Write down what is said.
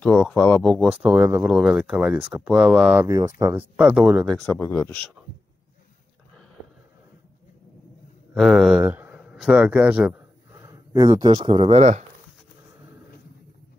To, hvala Bogu, ostalo jedna vrlo velika manjinska pojava, a mi ostali, pa dovoljno da ih samo ignorišemo. Šta da kažem, idu teška vremena.